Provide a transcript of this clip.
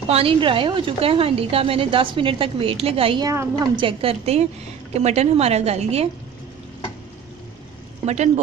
पानी ड्राई हो चुका है हांडी का। मैंने 10 मिनट तक वेट लगाई है। अब हम चेक करते हैं कि मटन हमारा गल गया। मटन।